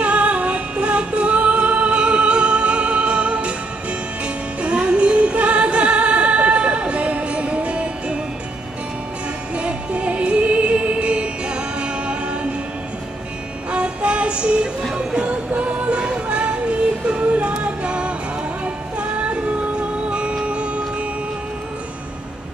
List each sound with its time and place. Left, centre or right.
0.0 s music: right
4.6 s music: right
9.6 s music: right
13.7 s music: right
20.1 s music: right